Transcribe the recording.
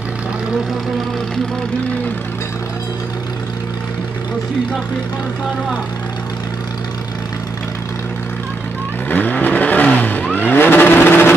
Tak, a dostal to na další opatření. Další za 5,52.